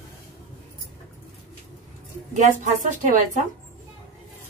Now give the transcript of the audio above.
Gas फास्टच ठेवायचा.